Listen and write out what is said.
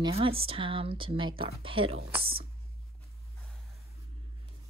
Now it's time to make our petals.